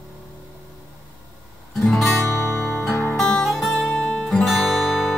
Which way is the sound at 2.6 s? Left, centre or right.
Centre.